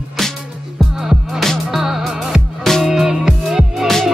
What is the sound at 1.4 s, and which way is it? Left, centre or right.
Music, centre.